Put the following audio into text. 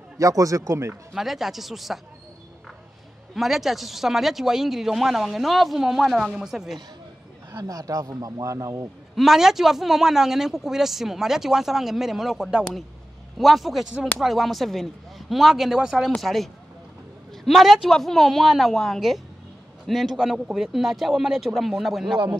Yakoze comedy. Maria kyakisusa. Maria kyakisusa. Maria kiwayingirira omwana wange n'ovuma omwana wange Museveni. Ana ataavuma mwana wo. Maria kiwavuma omwana wange nenkukubira essimu. Maria kiwansabanga emmere mu lockdown. Wanfuuka ekizibu nkutwale wa Museveni. Mwagende wasale musale. Maria kiwavuma omwana wange nentuuka n'okukubira. Nakyawa Maria kyobulamu bwonna bwe nnaku.